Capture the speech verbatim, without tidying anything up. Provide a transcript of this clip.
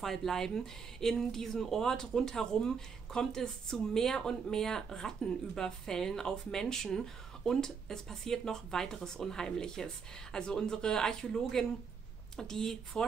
Bleiben. In diesem Ort rundherum kommt es zu mehr und mehr Rattenüberfällen auf Menschen und es passiert noch weiteres Unheimliches. Also unsere Archäologin, die forscht